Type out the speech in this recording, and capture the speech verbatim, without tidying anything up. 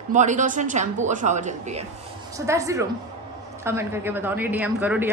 Body lotion, shampoo और shower gel भी है। So that's the room. Comment करके बताओ, नहीं डी एम करो, डी एम।